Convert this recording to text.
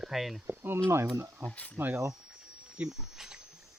ไข่เนี่ย มันหน่อยพุ่นเอาหน่อยก็เอา จิ้ม